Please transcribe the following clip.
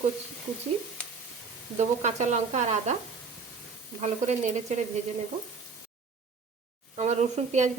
কুচি, দেবো কাঁচা লঙ্কা আর আদা। ভালো করে নেড়ে চেড়ে ভেজে নেব। আমার রসুন পেঁয়াজ।